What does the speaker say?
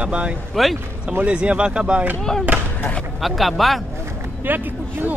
Acabar, hein? Oi? Essa molezinha vai acabar, hein? Acabar? Tem que continuar.